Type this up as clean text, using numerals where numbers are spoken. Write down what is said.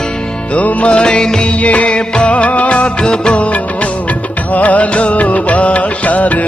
তোমায় নিয়ে বাঁধবো ভালোবাসার।